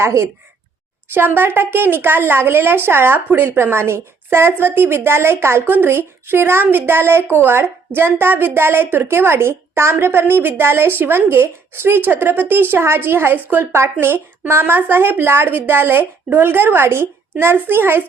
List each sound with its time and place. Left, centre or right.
0.0 s a woman's voice: right
1.1 s a woman's voice: right